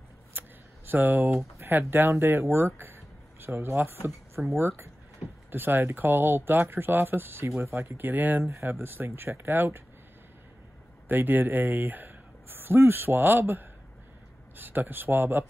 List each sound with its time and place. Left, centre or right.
0.3 s a sound: right
1.6 s speech: right
2.8 s a sound: right
4.6 s speech: right
8.5 s speech: right
11.1 s speech: right